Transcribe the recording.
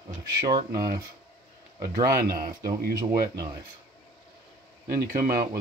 A sharp knife, a dry knife, don't use a wet knife. Then you come out with